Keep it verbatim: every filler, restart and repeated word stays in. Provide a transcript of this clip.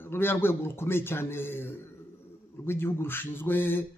Ruriya rwego rukomeye cyane rw'igihugu rushinzwe.